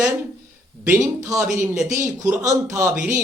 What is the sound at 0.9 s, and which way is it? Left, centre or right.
A man's voice, right.